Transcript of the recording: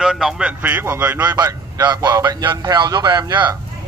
Đơn đóng viện phí của người nuôi bệnh, của bệnh nhân theo giúp em nhé.